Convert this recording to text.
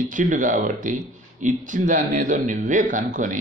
ఇచ్చిండు కాబట్టి ఇచ్చిన దాన్ని ఏదో నువ్వే కనుక్కొని.